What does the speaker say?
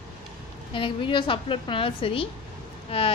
எனக்கு videos upload பண்ணாலும் சரி.